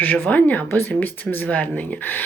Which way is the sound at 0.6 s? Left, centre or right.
Left.